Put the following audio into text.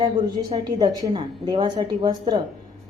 गुरुजीसाठी दक्षिणा, देवासाठी वस्त्र.